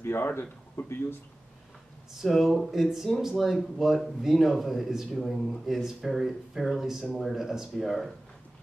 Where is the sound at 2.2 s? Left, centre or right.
Centre.